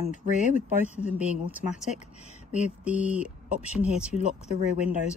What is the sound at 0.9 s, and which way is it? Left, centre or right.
Speech, centre.